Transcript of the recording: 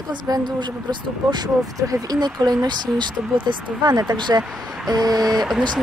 Tego względu, że po prostu poszło trochę w innej kolejności niż to było testowane, także odnośnie